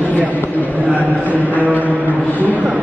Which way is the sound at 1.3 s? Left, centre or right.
Right.